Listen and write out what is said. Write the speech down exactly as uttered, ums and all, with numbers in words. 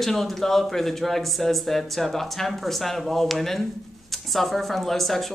Original developer of the drug says that about ten percent of all women suffer from low sexual